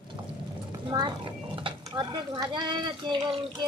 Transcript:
মাছ অর্ধেক ভাজা হয়ে গেছে, এবার উল্টে।